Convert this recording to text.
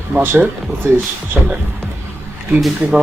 মাসের 25 সালে। কি বিক্রি করা?